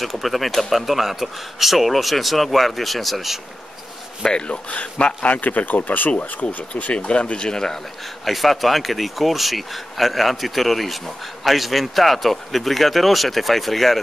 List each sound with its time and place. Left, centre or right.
0.0 s speech: centre
4.2 s speech: left
5.3 s speech: left
6.4 s speech: left
8.3 s speech: centre